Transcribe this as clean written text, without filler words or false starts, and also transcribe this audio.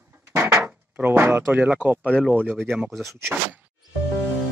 Provo a togliere la coppa dell'olio, vediamo cosa succede.